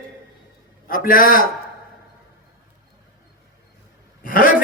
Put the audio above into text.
आपल्या भारत.